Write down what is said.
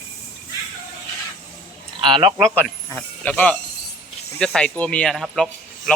ล็อกก่อนนะครับแล้วก็ ผมจะใส่ตัวเมียนะครับ ล็อก